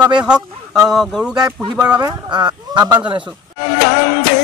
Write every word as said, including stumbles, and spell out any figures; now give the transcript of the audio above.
বাবে হওক, গৰু গাই পুহিবৰ বাবে আহ্বান জনাইছোঁ।